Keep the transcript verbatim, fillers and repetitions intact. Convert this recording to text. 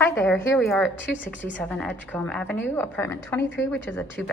Hi there, here we are at two sixty-seven Edgecombe Avenue, apartment twenty-three, which is a two